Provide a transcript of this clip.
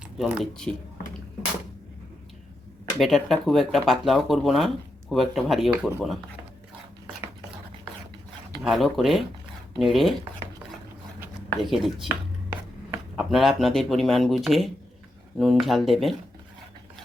জল দিচ্ছি। ব্যাটারটা খুব একটা পাতলাও করব না, খুব একটা ভারীও করব না। ভালো করে নেড়ে রেখে দিচ্ছি। আপনারা আপনাদের পরিমাণ বুঝে নুন ঝাল দেবেন।